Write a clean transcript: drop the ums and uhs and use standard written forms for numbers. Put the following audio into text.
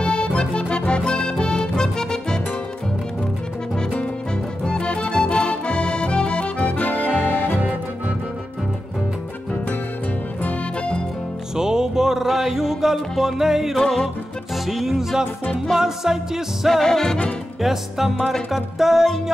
Sou borraio galponeiro, cinza, fumaça e tição. Esta marca tem.